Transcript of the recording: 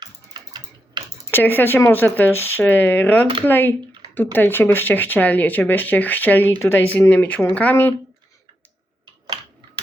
Czy chcecie może też roleplay? Tutaj czy byście chcieli tutaj z innymi członkami?